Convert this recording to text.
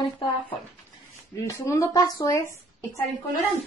Esta forma. El segundo paso es echar el colorante.